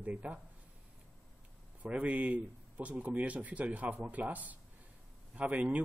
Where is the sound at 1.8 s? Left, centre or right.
Right.